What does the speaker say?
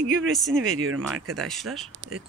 Gübresini veriyorum arkadaşlar.